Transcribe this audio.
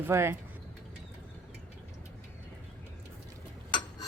River.